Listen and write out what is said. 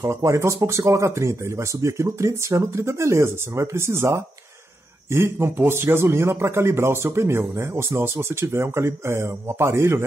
Coloca 40, vamos supor que você coloca 30, ele vai subir aqui no 30, se estiver no 30, beleza, você não vai precisar ir num posto de gasolina para calibrar o seu pneu, né? Ou senão, se você tiver um aparelho, né?